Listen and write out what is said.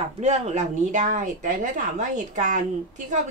กับเรื่องเหล่านี้ได้ แต่ถ้าถามว่าเหตุการณ์ที่เข้าไป